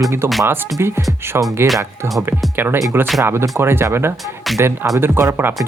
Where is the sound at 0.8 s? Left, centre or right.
Right.